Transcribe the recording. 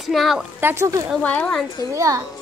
Now, that took a little while and here we are.